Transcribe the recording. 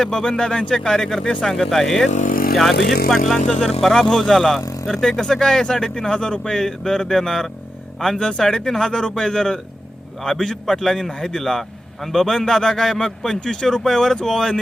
बबनदादांचे कार्यकर्ते सांगत आहेत की अभिजित पाटलांचा जर पराभव झाला तर ते कसं काय 3500 रुपये दर देणार? आणि जर 3500 रुपये जर अभिजित पाटलांनी नाही दिला आणि बबनदादा काय मग 2500 रुपयावरच.